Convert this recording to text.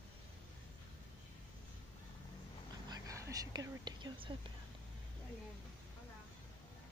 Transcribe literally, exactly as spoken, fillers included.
Oh my god, I should get a ridiculous headband.